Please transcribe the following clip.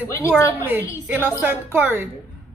Poor me, innocent curry.